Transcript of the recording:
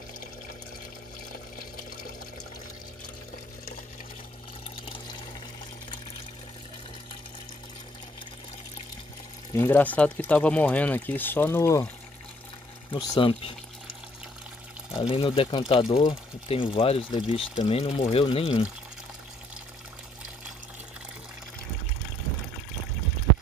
Engraçado que tava morrendo aqui só no sump. Ali no decantador eu tenho vários lebistes também, não morreu nenhum.